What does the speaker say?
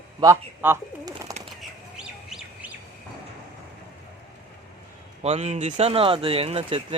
ಬಾ. ಆ ಒಂದ್ ದಿವಸನೂ ಅದು ಹೆಣ್ಣು ಛತ್ರಿ.